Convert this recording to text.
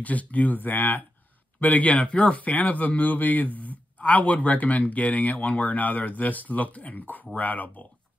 Just do that. But again, if you're a fan of the movie, I would recommend getting it one way or another. This looked incredible.